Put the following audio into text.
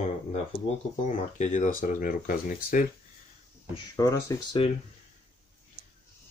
Да, футболку поло марки Adidas, размер указан XL. Еще раз XL.